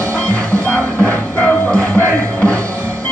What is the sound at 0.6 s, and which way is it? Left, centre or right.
Music, left.